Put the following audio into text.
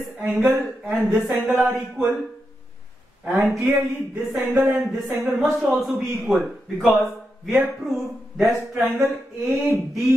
Angle and this angle are equal, and clearly this angle and this angle must also be equal, because we have proved that triangle ADB.